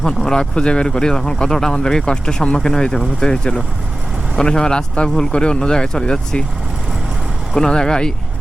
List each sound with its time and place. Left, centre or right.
0.0 s speech: centre
7.5 s speech: centre